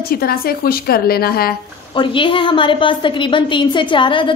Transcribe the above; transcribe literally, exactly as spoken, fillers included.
अच्छी तरह से खुश्क कर लेना है। और ये है हमारे पास तकरीबन तीन से चार अदद।